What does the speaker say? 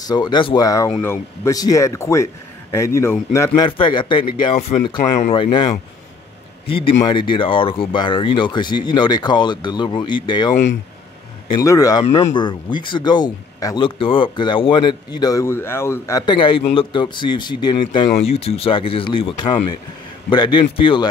So that's why I don't know. But she had to quit. And, you know, not matter of fact, I think the guy I'm finna clown right now, he might have did an article about her, you know, because she, you know, they call it the liberal eat their own. And literally, I remember weeks ago, I looked her up because I wanted, you know, I think I even looked up to see if she did anything on YouTube so I could just leave a comment. But I didn't feel like.